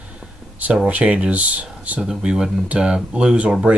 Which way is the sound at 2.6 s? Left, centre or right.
Centre.